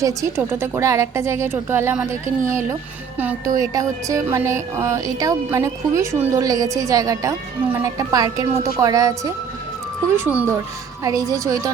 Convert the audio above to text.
এসেছি টোটোতে করে আর একটা জায়গায় টোটোওয়ালা আমাদেরকে নিয়ে এলো। তো এটা হচ্ছে মানে এটাও মানে খুবই সুন্দর লেগেছে এই জায়গাটা, মানে একটা পার্কের মতো করা আছে, খুবই সুন্দর। আর এই যে চৈতন্য।